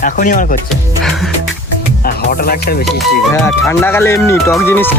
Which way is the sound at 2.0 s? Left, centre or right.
Left.